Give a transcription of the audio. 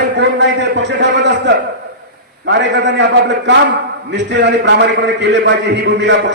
कोण नाही ते पक्ष ठरवत असतं. कार्यकर्त्यांनी आपापलं काम निष्ठेने आणि प्रामाणिकपणे केले पाहिजे, ही भूमिका.